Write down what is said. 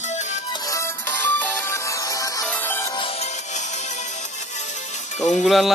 Keunggulan.